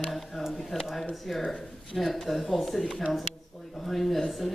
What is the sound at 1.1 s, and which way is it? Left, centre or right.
A man's voice, centre.